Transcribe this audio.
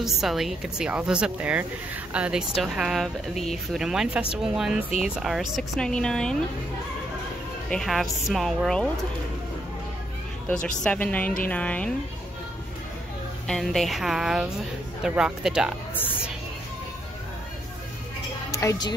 Sully, you can see all those up there. They still have the Food and Wine Festival ones. These are $6.99. They have Smallworld. Those are $7.99. And they have the Rock the Dots. I do